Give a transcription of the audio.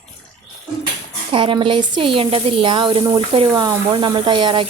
Caramelise ചെയ്യേണ്ടതില്ല. ഒരു നൂൽപ്പരുവാകുമ്പോൾ നമ്മൾ തയ്യാറാക്കി.